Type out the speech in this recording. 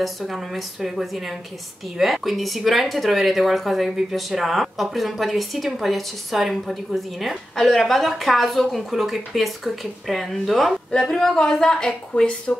Adesso che hanno messo le cosine anche estive, quindi sicuramente troverete qualcosa che vi piacerà. Ho preso un po' di vestiti, un po' di accessori, un po' di cosine. Allora vado a caso con quello che pesco e che prendo. La prima cosa è questo.